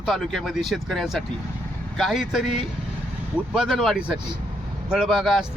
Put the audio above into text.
तालुक्यामध्ये शेतकऱ्यांसाठी काहीतरी उत्पादन वाढीसाठी फळबागा असतील.